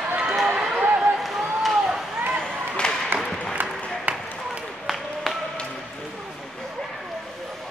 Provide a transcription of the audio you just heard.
And there's no penalty.